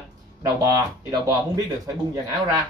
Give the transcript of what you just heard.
Đầu bò thì đầu bò muốn biết được phải bung dàn áo ra.